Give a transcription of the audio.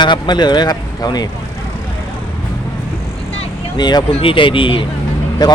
ครับมาเลือกเลยครับแถวนี้ นี่ครับคุณพี่ใจดี